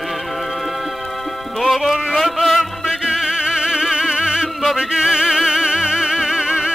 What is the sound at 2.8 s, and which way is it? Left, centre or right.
Music, centre.